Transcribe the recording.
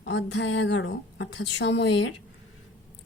অধ্যায় 11, অর্থাৎ সময়ের।